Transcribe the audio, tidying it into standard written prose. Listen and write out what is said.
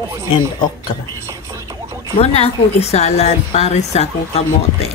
and okra. Mo na akong isalad para sa akong kamote.